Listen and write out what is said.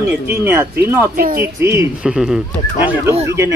Niam txiv niam txiv noj txiv txiv txiv. Niam lub txiv ces.